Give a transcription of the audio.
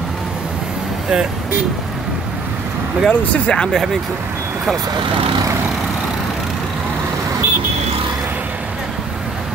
Magaaladu si fiican bay habeenkii u kala socotaa.